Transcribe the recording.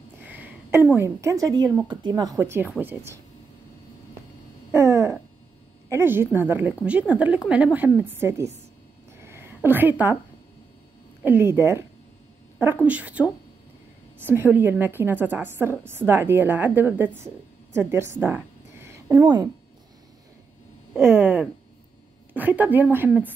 المهم كانت هذه هي المقدمة اخوتي اخواتاتي. علاش جيت نهضر لكم؟ جيت نهضر لكم على محمد السادس، الخطاب اللي دار راكم شفتوا. سمحوا لي الماكينة تتعصر الصداع ديالها، عاد دابا بدات تدير صداع. المهم الخطاب ديال محمد.